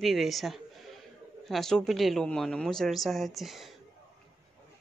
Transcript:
Bi vesa. Aso pili lo mano muzar sa.